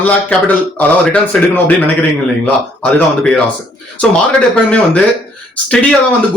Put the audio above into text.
Lakh capital, அதாவது returns எடுக்கணும் அப்படின்னு நினைக்கிறீங்க இல்லைங்களா, அதுதான் வந்து பேராசை. ஸோ மார்க்கெட் எப்பவுமே வந்து ஸ்டெடியா தான் வந்து.